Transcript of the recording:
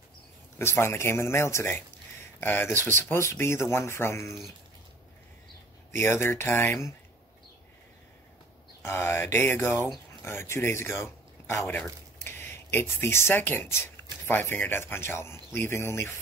This finally came in the mail today. This was supposed to be the one from the other time, a day ago, 2 days ago, whatever. It's the second Five Finger Death Punch album, leaving only